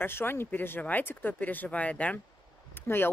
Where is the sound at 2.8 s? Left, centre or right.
Left.